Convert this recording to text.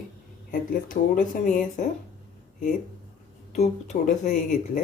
ह्यातलं थोडंसं मी असं हे तूप थोडंसं हे घेतलं.